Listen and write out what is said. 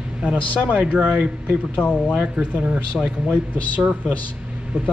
And a semi-dry paper towel lacquer thinner so I can wipe the surface.